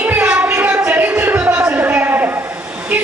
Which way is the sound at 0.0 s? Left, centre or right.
Right.